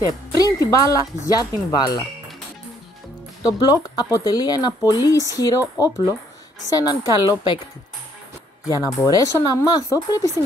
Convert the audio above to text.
Πριν την μπάλα, για την μπάλα. Το μπλοκ αποτελεί ένα πολύ ισχυρό όπλο σε έναν καλό παίκτη. Για να μπορέσω να μάθω, πρέπει στην